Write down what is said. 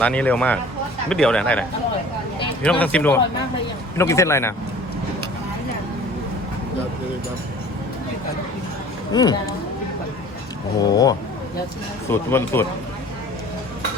ร้านนี้เร็วมากไม่เดียวเนี่ยได้เลย พี่นกต้องชิมดู อร่อยมากเลยยัง พี่นกกินเส้นอะไรนะ โอ้โห สุดทุกคนสุด